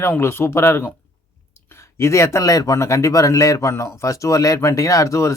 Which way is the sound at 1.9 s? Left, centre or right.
Left.